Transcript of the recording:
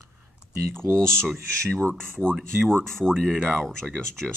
Equals, so she worked 40, he worked 48 hours, I guess just.